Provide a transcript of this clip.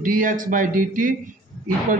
Dx by dt equal.